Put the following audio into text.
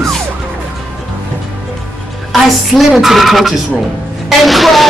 I slid into the coach's room and cried.